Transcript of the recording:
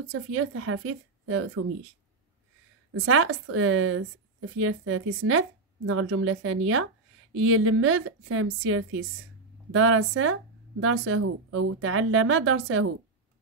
D tafyirt taḥerfit tumyigt. Nesɛa tafyirt tis snat, neɣ lǧumla taniya, yelmed tamsirt-is. درس درسه أو تعلم درسه.